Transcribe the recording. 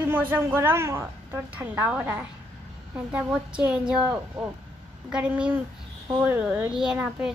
मौसम गर्म तो ठंडा हो रहा है, मतलब बहुत चेंज हो, गर्मी हो रही है यहाँ पे।